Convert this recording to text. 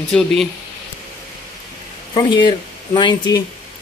It will be from here 90.